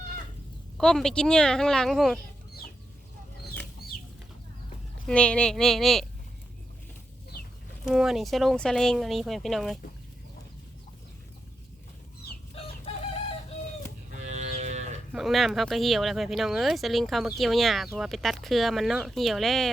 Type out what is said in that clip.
ก้มไปกินหญ้าข้างหลังโห เน่เน่เน่เน่ งัวนี่สะลงสะเลงอันนี้พ่อแม่พี่น้องเลย มักน้ำเขาก็เหี่ยวแล้วพ่อแม่พี่น้องเอ้ยสลิงเข้ามาเกี่ยวหญ้าเพราะว่าไปตัดเครือมันเนาะเหี่ยวแล้ว